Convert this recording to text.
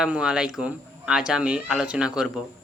আসসালামু আলাইকুম। আজ আমি আলোচনা করব।